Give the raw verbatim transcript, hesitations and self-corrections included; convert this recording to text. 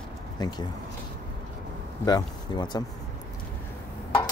Thank you. Belle, you want some?